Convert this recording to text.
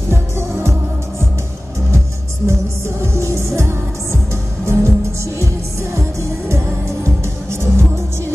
Снова сотни фраз до ночи собирай, что хочешь.